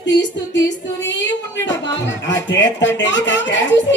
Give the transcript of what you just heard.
తీస్తూ తీస్తూనే ఉన్నాడు ఆ బావ. ఆ తీర్థండి, ఎందుకంటే చూసి.